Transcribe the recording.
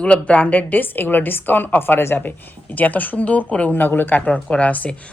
এগুলো branded dress, এগুলো discount অফারে যাবে। যে এত সুন্দর করে উন্নাগুলো কাটওয়ার্ক করা আছে।